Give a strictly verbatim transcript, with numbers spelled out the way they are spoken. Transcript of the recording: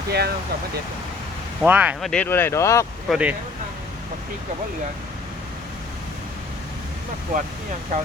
แกต้องกลับมาเด็ด ว้ายมาเด็ดไว้เลยดอกตัวนี้ บักพริกกับว่าเหลือ มากวดที่ยังชาว